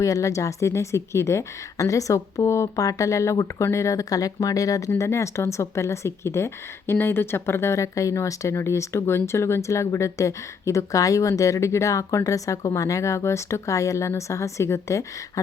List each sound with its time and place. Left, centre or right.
0.0 s speech: left
4.9 s speech: left